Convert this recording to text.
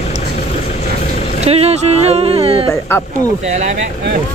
Chú. Tại apu.